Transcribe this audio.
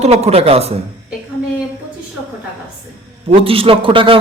লক্ষ টাকা আছে? এখানে 25 লক্ষ টাকা আছে। 25 লক্ষ টাকা।